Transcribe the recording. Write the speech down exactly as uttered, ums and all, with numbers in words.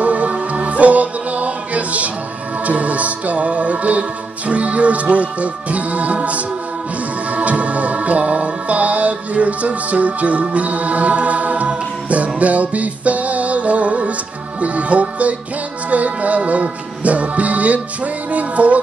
For the longest. She just started three years worth of peds. He took on five years of surgery. Then there'll be fellows. We hope they can stay mellow. They'll be in training for.